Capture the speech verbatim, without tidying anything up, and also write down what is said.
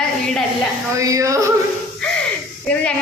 വീടല്ല. അയ്യോ, ഇത് ഞങ്ങൾ.